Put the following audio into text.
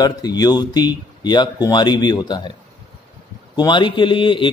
अर्थ युवती या कुमारी भी होता है। कुमारी के लिए एक।